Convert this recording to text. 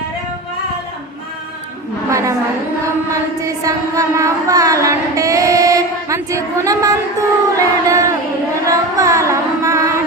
మనమందరం మంచి సంఘం అవ్వాలంటే మంచి గుణమంతులవ్వాలమ్మా.